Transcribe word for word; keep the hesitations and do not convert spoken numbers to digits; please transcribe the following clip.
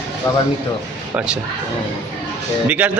বাবা মৃত। আচ্ছা। হ্যাঁ। বিকাশ।